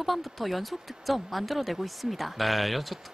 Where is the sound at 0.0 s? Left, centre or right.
Centre.